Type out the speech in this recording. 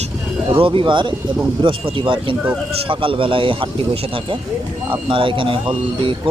রবিবার এবং বৃহস্পতিবার কিন্তু সকালবেলায় এই হাটটি বসে থাকে। আপনারা এখানে হলদি।